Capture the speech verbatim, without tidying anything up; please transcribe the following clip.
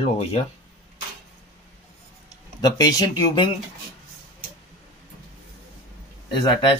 Over here. The patient tubing is attached.